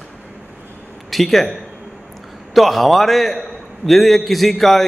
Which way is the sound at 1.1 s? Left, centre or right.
Centre.